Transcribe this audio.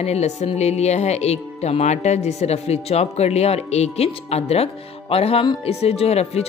मैंने लहसुन ले लिया है, एक टमाटर जिसे रफली चॉप कर लिया और 1 इंच अदरक, और हम इसे जो है रफली।